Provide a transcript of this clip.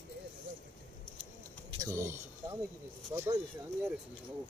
To.